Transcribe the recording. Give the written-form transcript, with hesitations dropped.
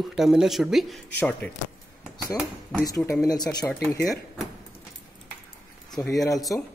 Terminals should be shorted. So these two terminals are shorting here. So here also.